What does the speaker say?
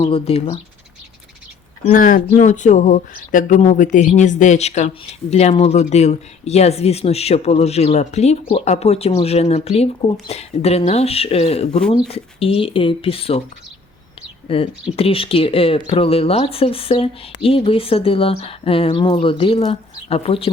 Молодила. На дно цього, так би мовити, гніздечка для молодил я, звісно, що положила плівку, а потім уже на плівку дренаж, ґрунт і пісок. Трішки пролила це все і висадила молодила, а потім.